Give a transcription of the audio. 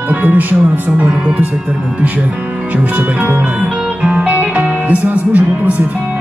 Odešel a napsal mu jenom dopis, ve kterém mu píše, že už chce být volnej. Jestli vás můžu poprosit,